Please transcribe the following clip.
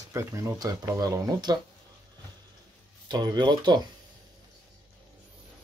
5 minuta je provelo unutra. To bi bilo to.